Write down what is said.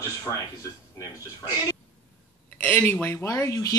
Just Frank. His name is just Frank. Anyway, why are you here?